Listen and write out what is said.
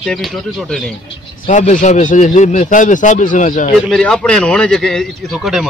تے بھی ٹوٹے ٹوٹے نہیں۔ سابے سابے، سابے سابے سے میں چاہے۔ یہ تو میرے اپنے ہونے جے کہ اتھوں کڈے۔